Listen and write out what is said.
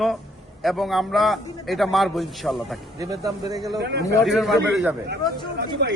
এবং আমরা এটা মারবো ইনশাল্লাহ তাকে। ডিমের দাম বেড়ে গেলেও ডিমের দাম বেড়ে যাবে।